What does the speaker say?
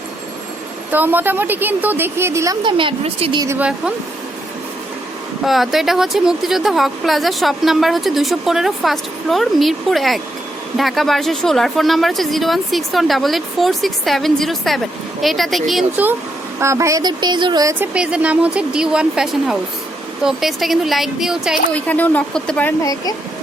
তো মোটামুটি কিন্তু দেখিয়ে দিলাম। তো আমি অ্যাড্রেসটি দিয়ে দিব এখন। তো এটা হচ্ছে মুক্তিযোদ্ধা হক plaza, shop number হচ্ছে 215, ফার্স্ট ফ্লোর, মিরপুর 1, ঢাকা 1216। আর ফোন নাম্বার হচ্ছে 01618846707। এটাতে কিন্তু ভাইয়াদের পেজও রয়েছে, পেজের নাম হচ্ছে D1 fashion house. তো পেজটা কিন্তু লাইক দিয়েও চাইলে ওইখানেও নক করতে পারেন ভাইয়াকে।